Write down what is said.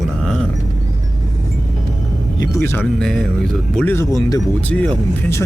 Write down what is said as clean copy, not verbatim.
구나. 이쁘게 잘했네. 여기서 멀리서 보는데 뭐지? 하고 펜션.